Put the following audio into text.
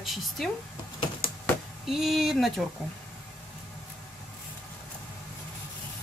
Чистим и на терку.